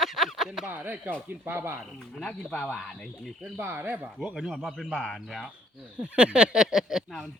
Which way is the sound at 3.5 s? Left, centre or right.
Right.